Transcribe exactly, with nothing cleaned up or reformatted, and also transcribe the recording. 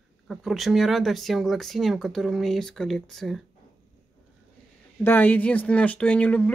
Как, впрочем, я рада всем глоксиниям, которые у меня есть в коллекции. Да, единственное, что я не люблю,